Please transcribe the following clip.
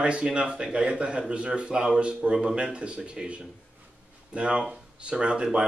Pricey enough that Gayeta had reserved flowers for a momentous occasion. Now, surrounded by